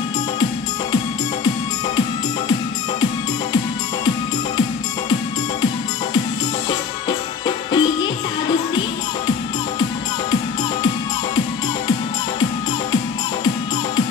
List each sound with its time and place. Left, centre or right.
6.7 s music: centre